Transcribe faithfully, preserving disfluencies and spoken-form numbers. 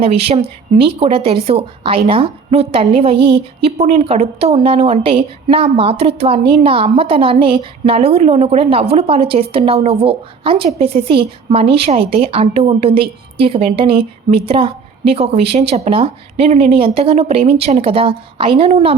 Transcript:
విషయం నీకు కూడా తెలుసు. అయినా నువ్వు తల్లివయ్యి ఇప్పుడు నేను కడుపుతో ఉన్నాను అంటే నా మాతృత్వాన్ని, నా అమ్మతనాన్ని నలుగురిలోనూ కూడా నవ్వులు పాలు చేస్తున్నావు నువ్వు అని చెప్పేసేసి మనీషా అయితే అంటూ ఉంటుంది. ఇక వెంటనే మిత్ర, నీకు ఒక విషయం చెప్పనా? నేను నిన్ను ఎంతగానో ప్రేమించాను కదా, అయినా నువ్వు నా